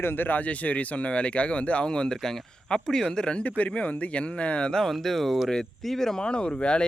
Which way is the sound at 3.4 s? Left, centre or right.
Left.